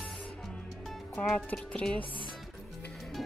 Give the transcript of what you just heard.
4, 3.